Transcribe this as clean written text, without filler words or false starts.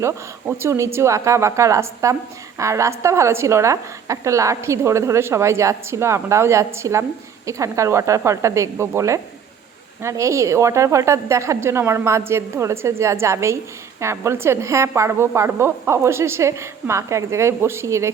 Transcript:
উঁচু নিচু আঁকা বাঁকা রাস্তা, আর রাস্তা ভালো ছিল না। একটা লাঠি ধরে ধরে সবাই যাচ্ছিল, আমরাও যাচ্ছিলাম এখানকার ওয়াটারফলটা দেখব বলে। আর এই ওয়াটারফলটা দেখার জন্য আমার মা জেদ ধরেছে যে যাবেই, বলছেন হ্যাঁ পারবো পারবো। অবশেষে মাকে এক জায়গায় বসিয়ে রেখে।